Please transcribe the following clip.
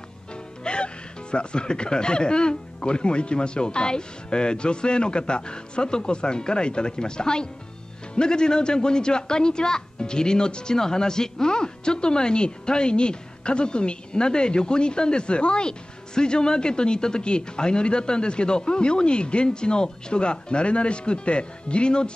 さあ、それからね、これもいきましょうか。はい。女性の方、さとこさんからいただきました。はい。中地奈緒ちゃん、こんにちは。こんにちは。義理の父の話。ちょっと前にタイに家族みんなで旅行に行ったんです。はい。水上マーケットに行った時、相乗りだったんですけど、妙に現地の人が慣れ慣れしくって、義理の父